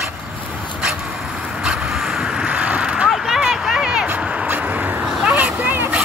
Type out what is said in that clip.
All right, go ahead, go ahead. Go ahead, Dre.